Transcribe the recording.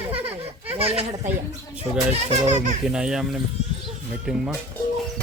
So guys, ચલો હવે મૂકીને આવીએ અમને મીટિંગમાં.